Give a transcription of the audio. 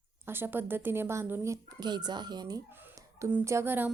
अशा पद्धतीने बांधून घ्यायचं आहे. आणि तुमच्या घरामध्ये.